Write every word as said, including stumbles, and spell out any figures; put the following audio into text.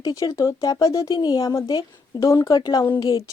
चिरतो त्या पद्धतीने यामध्ये दोन कट लावून घ्यायचे.